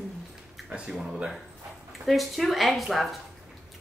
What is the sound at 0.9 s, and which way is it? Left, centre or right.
A woman's voice, centre.